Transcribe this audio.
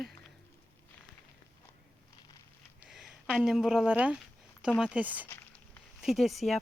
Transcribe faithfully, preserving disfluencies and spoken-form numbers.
Annem buralara domates fidesi yap.